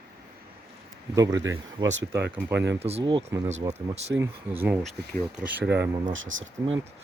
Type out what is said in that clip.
Добрий день, вас вітає компанія «МТЗОК», мене звати Максим. Знову ж таки, от розширяємо наш асортимент.